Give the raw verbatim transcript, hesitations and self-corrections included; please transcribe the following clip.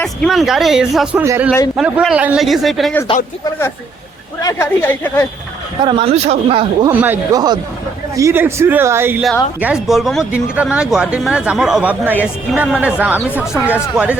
কিমান গাড়ী আহি আছে চাওকচোন, গাড়ী লাইন মানে পুৰা লাইন লাগি আছে। এইপিনে গাইছ ডাউট থাকিব লগা আছে, পুৰা গাড়ী আহি থাকে। আৰু মানুহ চাওক না, অ' মাই গড, কি দেখছো ৰে ভাই এইগিলা। গাইছ, বলবমৰ দিনকেইটাত মানে গুৱাহাটীত মানে জামৰ অভাৱ নাই গাইছ। কিমান মানে জাম আমি চাওকচোন গাইছ, গুৱাহাটী।